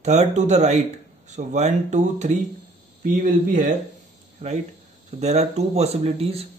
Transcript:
Third to the right, so 1, 2, 3, P will be here, right? So there are two possibilities.